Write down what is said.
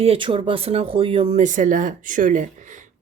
Çorbasına koyuyorum mesela şöyle.